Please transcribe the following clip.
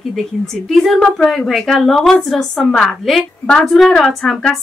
देखिन्छन्। टिजरमा प्रयोग भएका लवज र संवादले बाजुरा र अछामका।